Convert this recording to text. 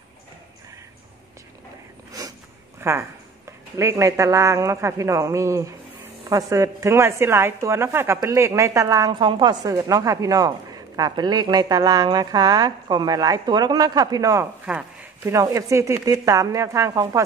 ค่ะ เลขในตารางเนาะค่ะพี่น้อง มีพ่อเสริฐ ถึงว่าสิหลายตัวเนาะค่ะ ก็เป็นเลขในตารางของพ่อเสริฐเนาะค่ะพี่น้อง ค่ะ เป็นเลขในตารางนะคะ ก็ไม่หลายตัวแล้วนะคะพี่น้องค่ะ พี่น้องเอฟซีที่ติดตามแนวทางของพ่อ